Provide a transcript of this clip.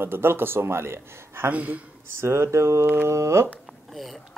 Dalka Soomaaliya. Xamdi, soo dhawow.